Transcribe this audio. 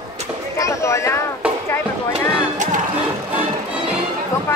Cai pa tuai na, cai pa tuai na.